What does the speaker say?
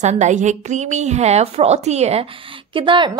पसंद आई है। क्रीमी है, फ्रॉथी है, कितना।